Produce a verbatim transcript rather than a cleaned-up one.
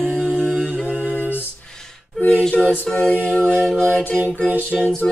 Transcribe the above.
Rejoice, for you enlighten Christians.